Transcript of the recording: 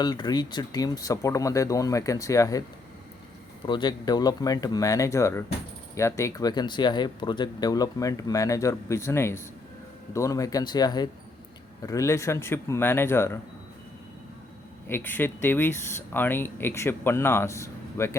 Reach team सपोर्टमध्ये दोन vacancy आहेत. Project development manager यात एक वॅकन्सी आहे. Project development manager business दोन वॅकन्सी आहेत. रिलेशनशिप मॅनेजर 123 आणि 150 वॅकन्सी.